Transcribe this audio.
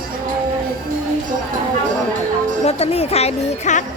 ลอตเตอรี่ขายดีคัก